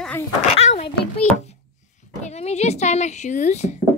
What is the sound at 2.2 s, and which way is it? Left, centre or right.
Speech, left.